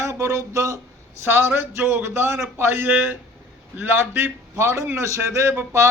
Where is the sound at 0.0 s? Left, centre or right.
Right.